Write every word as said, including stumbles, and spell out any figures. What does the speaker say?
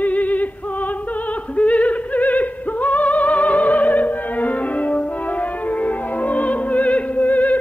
Wie kann das wirklich sein? Dass ich